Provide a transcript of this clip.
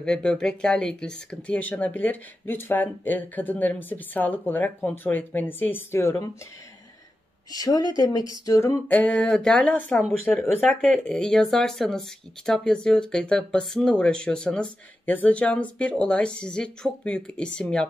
Ve böbreklerle ilgili sıkıntı yaşanabilir. Lütfen kadınlarımızı bir sağlık olarak kontrol etmenizi istiyorum. Şöyle demek istiyorum, değerli aslan burçları, özellikle yazarsanız, kitap yazıyor ya da basınla uğraşıyorsanız yazacağınız bir olay sizi çok büyük isim yaptı.